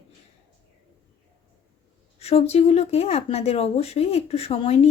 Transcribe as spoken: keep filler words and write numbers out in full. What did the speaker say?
সবজিগুলোকে আপনাদের অবশ্যই একটু সময় নিয়ে।